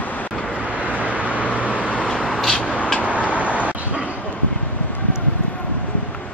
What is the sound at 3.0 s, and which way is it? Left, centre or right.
Vehicle, right.